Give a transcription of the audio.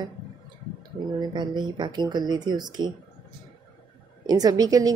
तो इन्होंने पहले ही पैकिंग कर ली थी उसकी। इन सभी के लिंक।